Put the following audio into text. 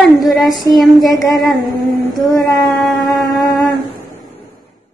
అందురా CM జగరందురా.